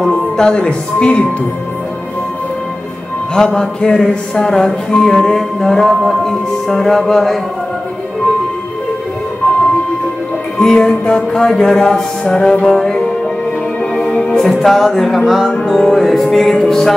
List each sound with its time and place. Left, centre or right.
0.0 s music: centre
0.5 s speech: left
3.3 s music: centre
10.6 s music: centre
14.4 s music: centre
15.6 s music: centre